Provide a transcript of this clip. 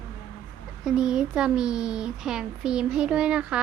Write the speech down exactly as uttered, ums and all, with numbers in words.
อันนี้จะมีแถมฟิล์มให้ด้วยนะคะ